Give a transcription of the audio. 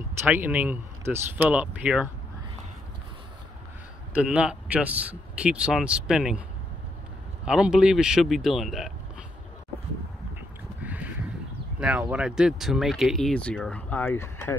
Tightening this Fillup here, the nut just keeps on spinning. I don't believe it should be doing that. Now, what I did to make it easier, I had